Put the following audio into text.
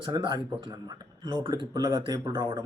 అనేది ఆగిపోతుంది అనమాట. నోట్లకి పుల్లగా తేపులు రావడం.